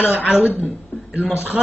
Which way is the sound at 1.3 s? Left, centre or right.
Right.